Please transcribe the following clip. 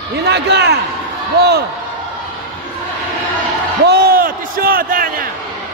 И нога! Вот! Вот, еще, Даня!